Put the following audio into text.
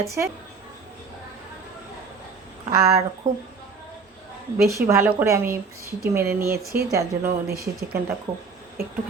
গেছে। আর খুব বেশি ভালো করে আমি সিটি মেরে নিয়েছি, যার জন্য দেশি চিকেনটা খুব একটু।